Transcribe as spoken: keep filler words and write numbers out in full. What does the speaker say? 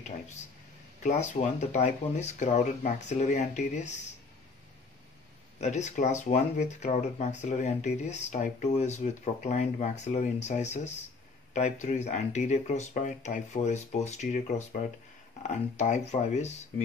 Types. Class one, the type one is crowded maxillary anteriors. That is class one with crowded maxillary anteriors. Type two is with proclined maxillary incisors. Type three is anterior crossbite. Type four is posterior crossbite, and type five is